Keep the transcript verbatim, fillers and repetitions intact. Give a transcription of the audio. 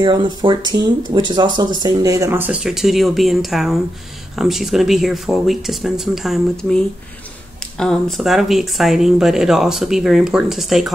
Here on the fourteenth, which is also the same day that my sister Tootie will be in town. Um, she's gonna be here for a week to spend some time with me. Um, so that'll be exciting, but it'll also be very important to stay